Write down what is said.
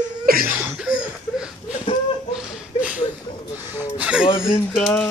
Govinda.